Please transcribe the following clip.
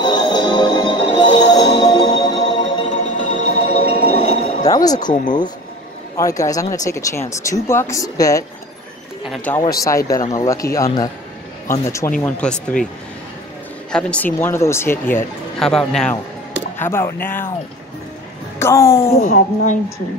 That was a cool move. All right, guys, I'm going to take a chance. $2 bet and $1 side bet on the lucky on the 21 plus 3. Haven't seen one of those hit yet. How about now? How about now? Go! You have 19.